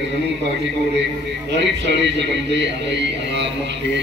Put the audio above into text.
زمونږ پارټي پورې غریب سړی چې کوم دی هغه مخکې.